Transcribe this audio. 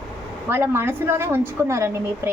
వాళ్ళ మనసులోనే ఉంచుకున్నారండి మీ.